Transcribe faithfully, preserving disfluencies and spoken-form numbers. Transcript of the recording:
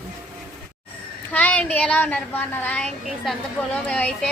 Hi అండి, ఎలా ఉన్నారు? బాగున్నారా? ఇంక ఈ సందర్భంలో మేమైతే.